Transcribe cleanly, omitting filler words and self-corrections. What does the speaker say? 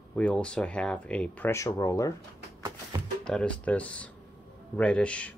We also have a pressure roller. That is this reddish